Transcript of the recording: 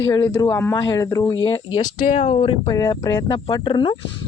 ಹೇಳಿದರು, ಅಮ್ಮ ಹೇಳಿದರು, ಎಷ್ಟೇ ಅವ್ರಿಗೆ ಪ್ರಯತ್ನ ಪಟ್ರೂ.